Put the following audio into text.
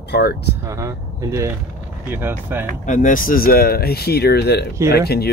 Parts. And then you have fan. And this is a heater that I can